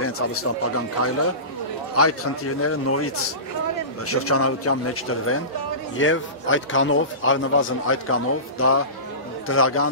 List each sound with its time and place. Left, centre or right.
0.0 s a man's voice: left